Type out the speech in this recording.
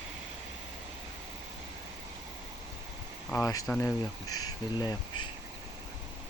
Ağaçtan ev yapmış, villa yapmış.